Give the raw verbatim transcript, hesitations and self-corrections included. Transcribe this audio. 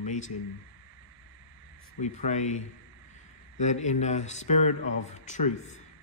Meeting. We pray that in a spirit of truth,